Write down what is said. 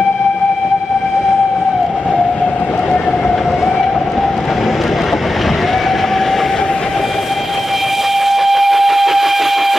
(no speech)